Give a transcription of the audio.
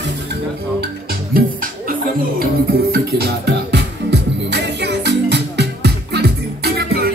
Move. Kofi Kinaata.